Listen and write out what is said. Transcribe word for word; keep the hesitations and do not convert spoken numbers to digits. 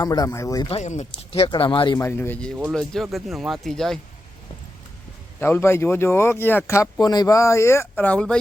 ગામડામાં હોય ભાઈ, અમે ઠેકડા મારી મારીને વેચીએ. ઓલો જો ગજનો વાંથી જાય. રાહુલભાઈ, જોજો હો, ક્યાં ખાપકો નહીં ભાઈ. એ રાહુલભાઈ.